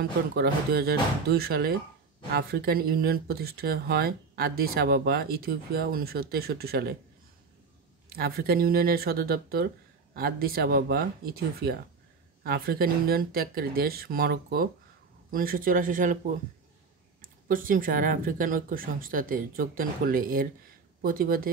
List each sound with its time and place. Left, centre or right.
0.3 s speech: right
8.1 s speech: right
17.2 s speech: right